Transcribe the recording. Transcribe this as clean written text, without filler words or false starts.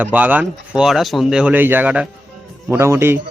বাগান, ফোয়ারা, সন্ধে হলে এই জায়গাটা মোটামুটি।